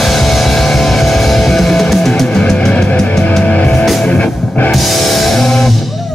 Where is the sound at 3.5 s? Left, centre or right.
Left.